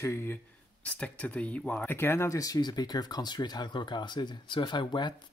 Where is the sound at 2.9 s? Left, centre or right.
Left.